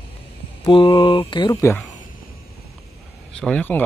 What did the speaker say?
Full kerup ya? Soalnya kok nggak.